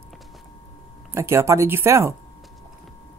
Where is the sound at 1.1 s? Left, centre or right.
Centre.